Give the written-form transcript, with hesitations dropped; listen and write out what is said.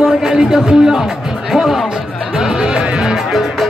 مبارك عليك يا خويا.